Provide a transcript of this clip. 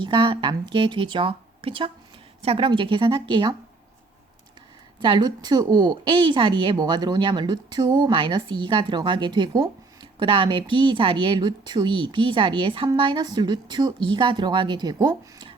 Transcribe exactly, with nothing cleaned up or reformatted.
이가 남게 되죠. 그쵸? 자, 그럼 이제 계산할게요. 자, 루트 오, A 자리에 뭐가 들어오냐면 루트 오 마이너스 이가 들어가게 되고, 그 다음에 B 자리에 루트 이, B 자리에 삼 마이너스 루트 이가 들어가게 되고,